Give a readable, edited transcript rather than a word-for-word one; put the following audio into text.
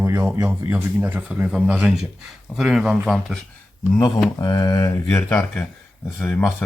ją wyginać. Oferuję Wam narzędzie. Oferuję Wam też nową wiertarkę z Master.